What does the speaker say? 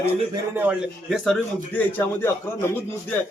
Railway फेरे नाही वाढले. हे सर्व मुद्दे याच्यामध्ये 11 नमूद मुद्दे आहे.